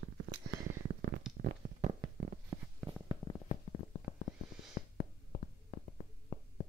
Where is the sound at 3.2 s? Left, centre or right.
Left.